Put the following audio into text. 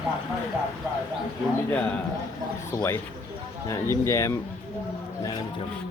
ดูนี่จะ สวย นะยิ้มแย้ม นะท่านผู้ชม